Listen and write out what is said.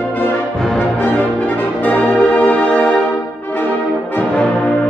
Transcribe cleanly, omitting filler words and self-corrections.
(no speech)